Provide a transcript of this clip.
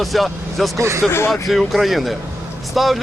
В зв'язку з ситуацією України. Ставлю.